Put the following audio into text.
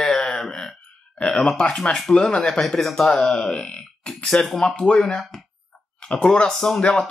É uma parte mais plana, né, para representar, que serve como apoio, né? A coloração dela